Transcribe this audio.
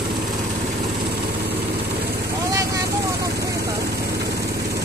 Oleh nganu ngono kuwi to.